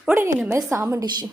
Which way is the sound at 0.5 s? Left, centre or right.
Right.